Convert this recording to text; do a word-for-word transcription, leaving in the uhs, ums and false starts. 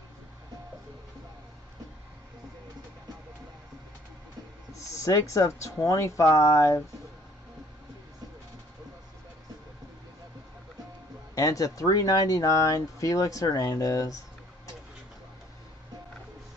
Six of twenty-five. And to three ninety-nine, Felix Hernandez.